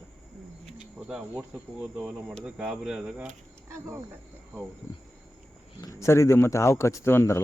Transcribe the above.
ಹೌದಾ? ಓಡ್ಸಕ್ಕೆ ಹೋಗೋದು ಅವೆಲ್ಲ ಮಾಡಿದ್ರೆ ಗಾಬರಿ ಆದಾಗ. ಹೌದು. ಸರ್, ಇದು ಮತ್ತು ಹಾವು ಕಚ್ತು ಅಂದ್ರಲ್ಲ.